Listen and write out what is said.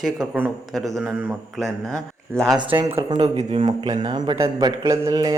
ಕರ್ಕೊಂಡು ಹೋಗ್ತಾ ಇರೋದು ನನ್ನ ಮಕ್ಕಳನ್ನು. ಲಾಸ್ಟ್ ಟೈಮ್ ಕರ್ಕೊಂಡು ಹೋಗಿದ್ವಿ ಮಕ್ಕಳನ್ನ, ಬಟ್ ಅದು ಭಟ್ಕಳದಲ್ಲೇ.